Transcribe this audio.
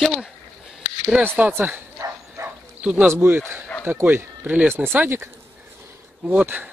Прирастаться. Тут у нас будет такой прелестный садик. Вот.